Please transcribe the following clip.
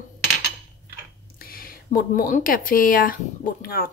Một muỗng cà phê bột ngọt.